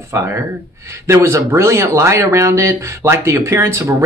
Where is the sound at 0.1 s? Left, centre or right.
Right.